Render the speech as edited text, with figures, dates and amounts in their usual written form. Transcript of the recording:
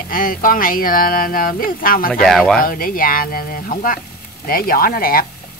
Con này là biết sao mà nó già quá. Ừ, để già không có, để vỏ nó đẹp.